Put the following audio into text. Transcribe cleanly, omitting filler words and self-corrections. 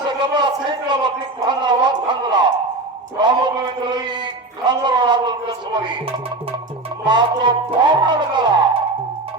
శీఘ్రమ దిగ్బంధన వాగ్బంధన ప్రముఖ ఈ గంధర్వరాజులు తెలుసుకొని మాతో పోరాడగల.